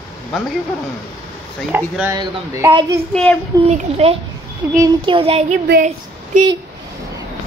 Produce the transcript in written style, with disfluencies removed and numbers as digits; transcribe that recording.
बंद क्यों करूं? सही दिख रहा है एकदम, देख। इसलिए बंद नहीं कर रहे क्योंकि इनकी हो जाएगी बेइज्जती।